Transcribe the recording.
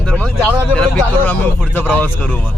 तर मग त्याला पिक करून आम्ही पुढचा प्रवास करू मग.